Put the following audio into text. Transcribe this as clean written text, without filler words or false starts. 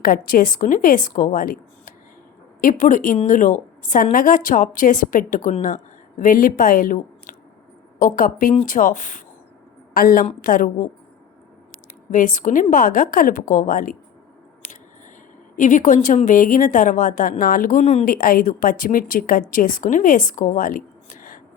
Cut చేసుకుని వేసుకోవాలి. ఇప్పుడు ఇందులో సన్నగా చాప్ చేసి పెట్టుకున్న వెల్లిపాయలు, ఒక పించ్ ఆఫ్ అల్లం తరుగు వేసుకుని బాగా కలుపుకోవాలి. ఇవి కొంచెం వేగిన తర్వాత 4 నుండి 5 పచ్చిమిర్చి కట్ చేసుకుని వేసుకోవాలి.